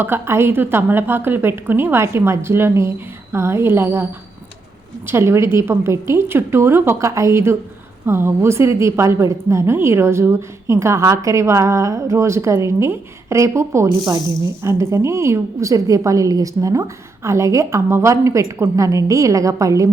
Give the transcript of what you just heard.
ఒక 5 తమలపాకులు పెట్టుకుని వాటి మధ్యలోని ఇలాగా చలివిడి దీపం పెట్టి చుట్టూరు ఒక 5 ఉసిరి దీపాలు పెడుతున్నాను. ఈరోజు ఇంకా ఆఖరి రోజు కదండి, రేపు పోలిపాడ్యమి, అందుకని ఉసిరి దీపాలు వెలిగిస్తున్నాను. అలాగే అమ్మవారిని పెట్టుకుంటున్నానండి. ఇలాగ పళ్ళెం.